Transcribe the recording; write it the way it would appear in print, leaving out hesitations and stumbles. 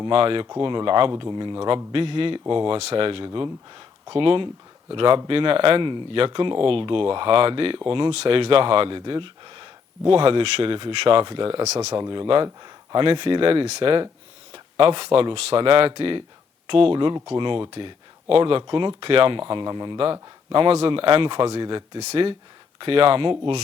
Ma yekunul abdu min rabbihi ve huve sacidun. Kulun Rabbine en yakın olduğu hali onun secde halidir. Bu hadis-i şerifi Şafiler esas alıyorlar. Hanefiler ise afdalu salati tulul kunuti. Orada kunut kıyam anlamında. Namazın en faziletlisi kıyamı uzun.